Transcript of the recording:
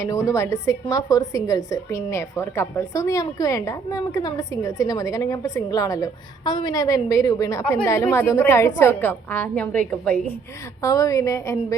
Menu എന്ന് പറഞ്ഞിട്ട് sigma four singles, പിന്നെ ഫോർ കപ്പിൾസ് ഒന്നും നമുക്ക് വേണ്ട, നമുക്ക് നമ്മുടെ സിംഗിൾസിന്റെ മതി. കാരണം ഞാൻ ഇപ്പോൾ സിംഗിളാണല്ലോ. അപ്പോൾ പിന്നെ അത് 80 രൂപയാണ്. അപ്പോൾ എന്തായാലും അതൊന്ന് കഴിച്ചു നോക്കാം. ആ, ഞാൻ ബ്രേക്കപ്പ് ആയി. അപ്പോൾ പിന്നെ 80.